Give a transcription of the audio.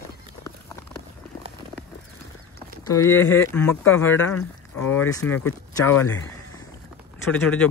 तो ये है मक्का फरडा और इसमें कुछ चावल है, छोटे छोटे जो।